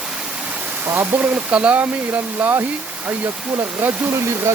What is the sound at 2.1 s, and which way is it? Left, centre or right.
Speech, right.